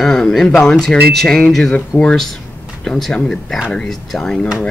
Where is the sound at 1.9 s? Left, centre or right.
Left.